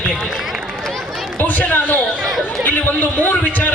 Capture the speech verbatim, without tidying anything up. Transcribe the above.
ಬೇಕು. ಬಹುಶಃ ನಾನು ಇಲ್ಲಿ ಒಂದು ಮೂರು ವಿಚಾರ.